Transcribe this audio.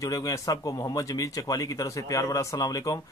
जुड़े हुए हैं, सबको मोहम्मद जमील चकवाली की तरफ से प्यार भरा अस्सलाम वालेकुम।